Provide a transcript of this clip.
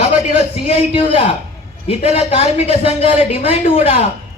కాబట్టి ఈరోజు సిఐటియుగా ఇతర కార్మిక సంఘాల డిమాండ్ కూడా.